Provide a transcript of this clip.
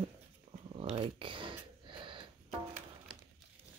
Like.